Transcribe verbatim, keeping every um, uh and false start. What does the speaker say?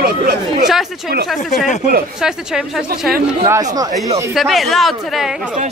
Show us the trim, show us the trim. Show us the trim, show us the trim. No, it's not. It's a bit loud today.